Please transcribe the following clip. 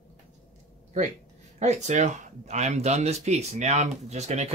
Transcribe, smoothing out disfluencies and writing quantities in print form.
Great. All right, so I'm done this piece. Now I'm just going to